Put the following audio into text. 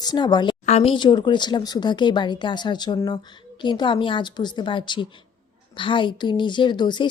কৃষ্ণা বলে, আমিই জোর করেছিলাম সুধাকে এই বাড়িতে আসার জন্য, কিন্তু আমি আজ বুঝতে পারছি ভাই, তুই নিজের দোষেই।